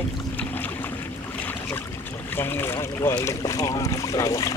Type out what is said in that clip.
បងលិចអស់អត់ត្រូវ។